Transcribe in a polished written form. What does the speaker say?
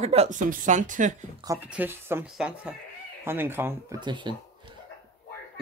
About some Santa competition, some Santa hunting competition.